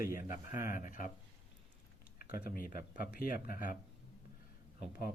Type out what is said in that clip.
4 อันดับ 5 นะครับ ก็จะมีแบบพระเพียบนะครับ หลวงพ่อ